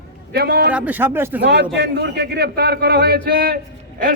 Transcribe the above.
যেমন আপনি সামনে আসতেছেন। মোয়াজ্জেম নূরকে গ্রেফতার করা হয়েছে। এর।